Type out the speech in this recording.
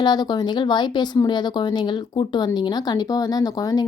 இல்லாத குழந்தைகள், வாய் பேச முடியாத குழந்தைகள் கூட்டு வந்தீங்கன்னா கண்டிப்பாக வந்து அந்த குழந்தைங்க.